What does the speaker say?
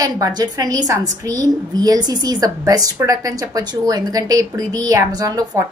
And budget friendly sunscreen VLCC is the best product అని చెప్పొచ్చు. ఎందుకంటే ఇప్పుడు ఇది అమెజాన్లో 40.